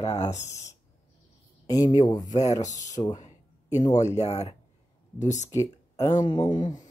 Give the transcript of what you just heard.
Em meu verso e no olhar dos que amam.